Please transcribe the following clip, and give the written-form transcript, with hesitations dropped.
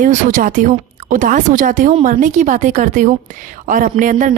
मायूस हो जाते हो, उदास हो जाते हो, मरने की बातें करते हो और अपने अंदर।